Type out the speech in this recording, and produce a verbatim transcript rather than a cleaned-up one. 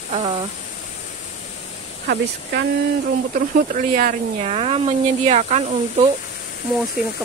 Uh, habiskan rumput-rumput liarnya, menyediakan untuk musim kemarau.